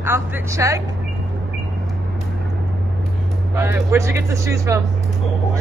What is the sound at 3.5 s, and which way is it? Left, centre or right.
Speech, centre.